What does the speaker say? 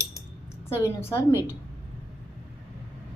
चवीनुसार मीठ.